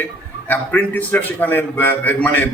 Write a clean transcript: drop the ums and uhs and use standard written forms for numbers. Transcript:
অ্যাপ্রেন্টিসরা সেখানে মানে।